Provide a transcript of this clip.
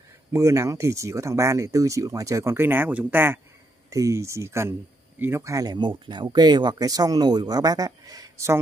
Mưa nắng thì chỉ có thằng 304 chịu được ngoài trời, còn cây ná của chúng ta thì chỉ cần inox 201 là ok, hoặc cái song nồi của các bác á, song.